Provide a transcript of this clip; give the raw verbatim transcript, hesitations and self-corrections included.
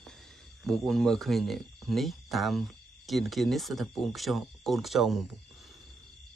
បងប្អូនមើលឃើញនេះនេះតាមគៀនគៀននេះសុទ្ធតែពងខ្យងកូនខ្យងបងប្អូន។